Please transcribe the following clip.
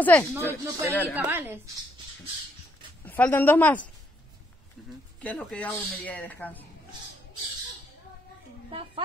José. No, no pueden ir cabales. Faltan dos más. ¿Qué es lo que yo hago en mi día de descanso?